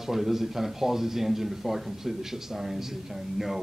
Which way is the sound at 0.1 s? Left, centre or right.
Centre.